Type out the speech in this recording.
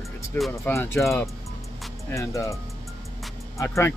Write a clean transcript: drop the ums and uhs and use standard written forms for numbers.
It's doing a fine job. And I cranked